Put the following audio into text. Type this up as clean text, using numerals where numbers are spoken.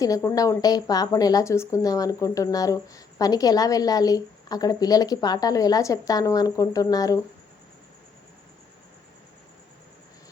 తినకుండా ఉంటే పాపను ఎలా చూసుకుందాం అనుకుంటున్నారు? పనికి ఎలా వెళ్ళాలి? అక్కడ పిల్లలకి పాఠాలు ఎలా చెప్తాను అనుకుంటున్నారు?